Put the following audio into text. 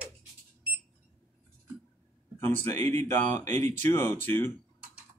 Comes to $82.02.